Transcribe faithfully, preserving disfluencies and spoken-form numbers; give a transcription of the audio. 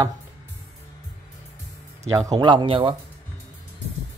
Dạng khủng long nha các bác.